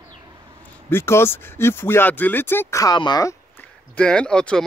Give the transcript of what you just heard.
Because if we are deleting karma, then